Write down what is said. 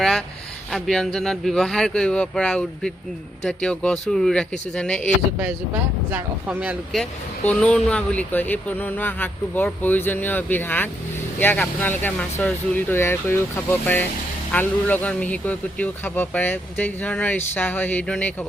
ব্যঞ্জনত ব্যৱহাৰ কৰিব পৰা উদ্ভিদ জাতীয় গছো ৰুই ৰাখিছোঁ। যেনে এইজোপা এজোপা, যাক অসমীয়া লোকে পনৌনোৱা বুলি কয়। এই পনৌনোৱা শাকটো বৰ প্ৰয়োজনীয় এবিধ শাক। ইয়াক আপোনালোকে মাছৰ জোল তৈয়াৰ কৰিও খাব পাৰে, আলুৰ লগত মিহিকৈ কুটিও খাব পাৰে, যি ধৰণৰ ইচ্ছা হয় সেইধৰণেই খাব।